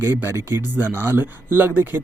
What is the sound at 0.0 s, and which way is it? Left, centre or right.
Speech, right.